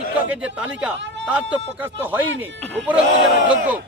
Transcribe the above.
শিক্ষকের যে তালিকা তার তো প্রকাশ তো হয়নি, উপরন্তু যারা যোগ্য।